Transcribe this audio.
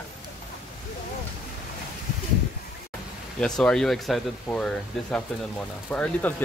Yeah, so are you excited for this afternoon, Mona? For our little